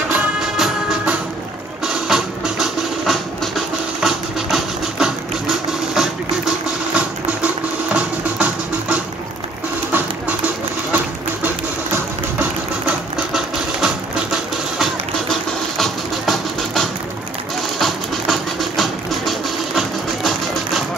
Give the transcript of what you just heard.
(no speech)